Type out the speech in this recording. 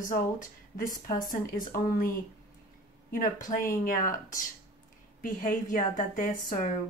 Result, this person is only, you know, playing out behavior that they're so